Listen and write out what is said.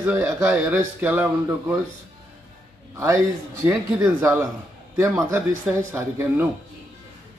हेका एरेस्ट केला म्हणटकच आयज जें कितें जालां तें म्हाका दिसता हें सारकें न्हू.